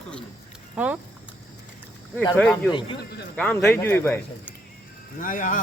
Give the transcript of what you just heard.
હા. એ થઈ ગયું, કામ થઈ ગયું ઈ ભાઈ.